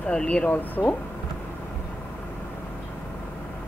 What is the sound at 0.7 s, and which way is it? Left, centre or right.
Speech, left.